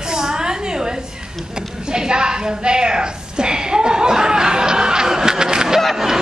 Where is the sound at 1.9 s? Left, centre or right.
Right.